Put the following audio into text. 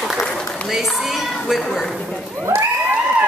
Lacey Whitworth.